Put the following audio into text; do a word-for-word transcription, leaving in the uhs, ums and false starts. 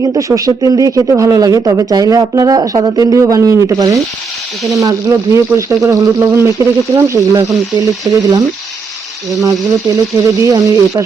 কিন্তু সর্ষের তেল দিয়ে খেতে ভালো লাগে, তবে চাইলে আপনারা সাদা তেল দিয়েও বানিয়ে নিতে পারেন। এখানে মাছগুলো ধুয়ে পরিষ্কার করে হলুদ লবণ মেখে রেখেছিলাম, সেগুলো এখন তেলে ছেড়ে দিলাম। এবার মাছগুলো তেলে ছেড়ে দিয়ে আমি এপাশ।